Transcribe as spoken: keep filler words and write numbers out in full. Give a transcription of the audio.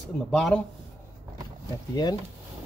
In the bottom, at the end.